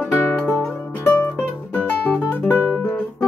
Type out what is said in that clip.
(no speech)